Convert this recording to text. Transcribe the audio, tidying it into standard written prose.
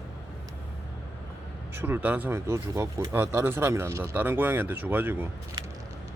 추를 다른 사람이 또 주갖고, 아, 다른 사람이란다. 다른 고양이한테 줘가지고.